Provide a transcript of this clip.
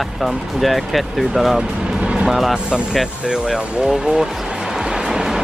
Láttam ugye kettő darab, már láttam kettő olyan Volvót.